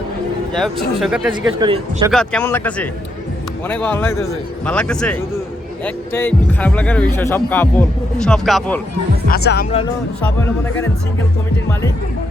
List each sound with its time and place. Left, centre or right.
0.5 s speech: centre
1.5 s a man's voice: centre
2.0 s speech: centre
9.3 s speech: left
10.2 s speech: centre